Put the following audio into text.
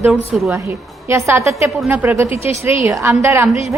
दौड सुरू आहे. या सातत्यपूर्ण प्रगतीचे श्रेय आमदार अमरीश.